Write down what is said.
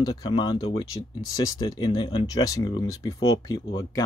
Sonderkommando, which insisted in the undressing rooms before people were